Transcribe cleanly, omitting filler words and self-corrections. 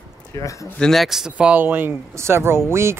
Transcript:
Yeah. The next following several weeks.